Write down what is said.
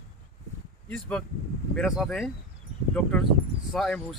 इस वक्त मेरा साथ है डॉक्टर शाह एम।